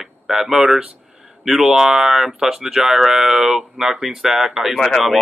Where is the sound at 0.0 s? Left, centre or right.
Centre.